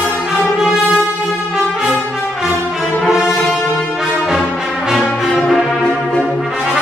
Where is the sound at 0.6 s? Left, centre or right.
Centre.